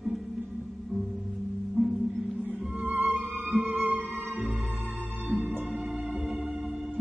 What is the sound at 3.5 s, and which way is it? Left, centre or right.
Music, right.